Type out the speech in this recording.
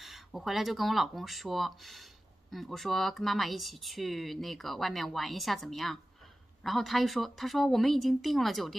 我回来就跟我老公说，我说跟妈妈一起去那个外面玩一下怎么样？然后他一说，他说我们已经订了酒店。